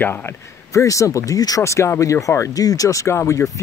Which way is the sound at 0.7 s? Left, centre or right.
Left.